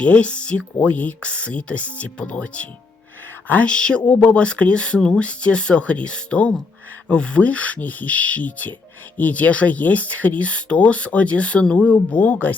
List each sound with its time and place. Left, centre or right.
0.0 s speech: centre
3.4 s a sound: left
3.7 s speech: centre
4.0 s speech: left